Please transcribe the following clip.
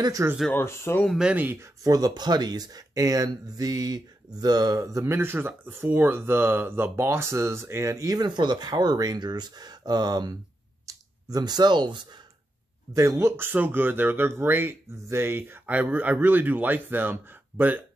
Miniatures, there are so many for the putties and the miniatures for the bosses and even for the Power Rangers themselves. They look so good. They're great. I really do like them, but